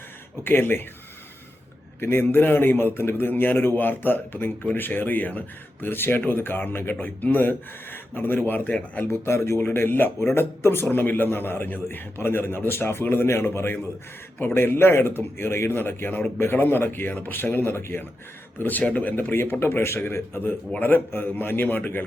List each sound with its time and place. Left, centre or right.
0.4 s speech: left
2.0 s speech: left
9.0 s speech: left
20.4 s speech: left